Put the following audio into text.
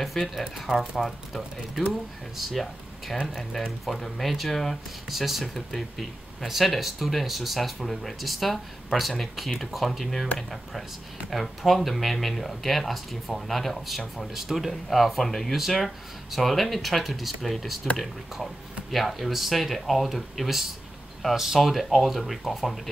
David@harvard.edu, and yeah, can, and then for the major sensitivity B. I said that student is successfully registered, press any key to continue, and I press. I prompt the main menu again, asking for another option from the student, from the user. So let me try to display the student record. Yeah, it will say that all the it was show that all the record from the